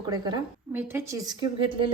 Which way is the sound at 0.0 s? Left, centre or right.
Centre.